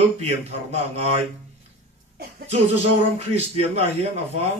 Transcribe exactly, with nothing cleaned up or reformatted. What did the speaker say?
Pian tharna ngai. Chu chu Zoram Christian na hian awang.